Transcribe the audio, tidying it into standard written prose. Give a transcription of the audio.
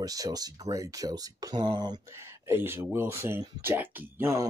Chelsea Gray, Kelsey Plum, A'ja Wilson, Jackie Young.